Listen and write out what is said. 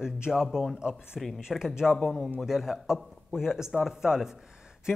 الجابون اب 3 من شركة جابون وموديلها اب، وهي الإصدار الثالث. في.